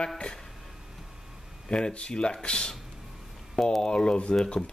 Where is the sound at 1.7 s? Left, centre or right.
Left.